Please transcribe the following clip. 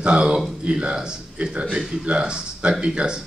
Estado y las estrategias, las tácticas.